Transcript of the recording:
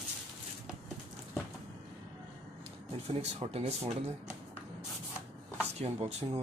Infinix Hot 10s model है, इसकी unboxing हो।